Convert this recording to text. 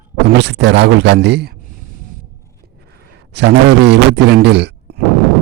விமர்சித்த ராகுல் காந்தி, ஜனவரி 22இல்.